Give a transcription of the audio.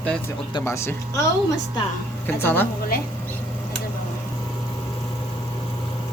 어때 맛이? 어우, 맛있다. 괜찮아? 먹을래? 아주 먹어.